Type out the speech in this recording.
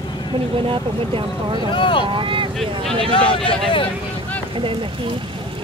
When he went up and went down hard on his back, maybe that jarred him. And then the heat.